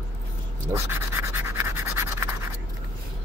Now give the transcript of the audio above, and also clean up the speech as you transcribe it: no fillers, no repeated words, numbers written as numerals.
Nope.